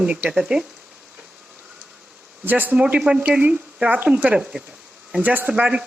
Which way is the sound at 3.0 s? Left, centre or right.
Centre.